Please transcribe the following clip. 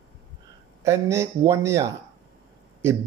Ne wɔn a.